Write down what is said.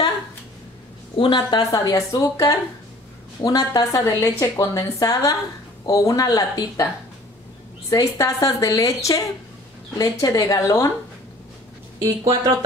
Una taza de azúcar, una taza de leche condensada o una latita, 6 tazas de leche, leche de galón y 4